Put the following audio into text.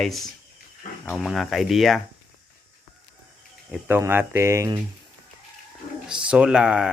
Guys, ang mga ka-idea. Itong ating solar.